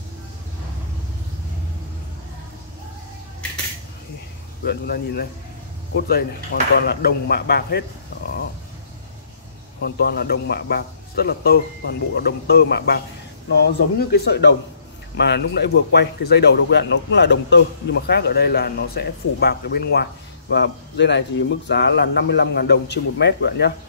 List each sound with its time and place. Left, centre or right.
4.6 s speech: left
9.8 s speech: left